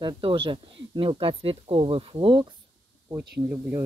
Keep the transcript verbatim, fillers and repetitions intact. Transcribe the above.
Это тоже мелкоцветковый флокс. Очень люблю.